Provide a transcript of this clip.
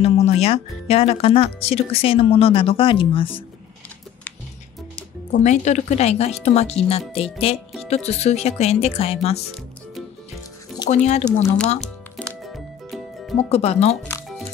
のものや柔らかなシルク製のものなどがあります。5メートルくらいが一巻きになっていて、一つ数百円で買えます。ここにあるものは木馬の。